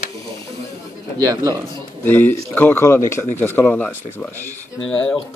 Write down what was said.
Jävlar. Det är, kolla Niklas, kolla vad nice liksom bara. Nu är det 8.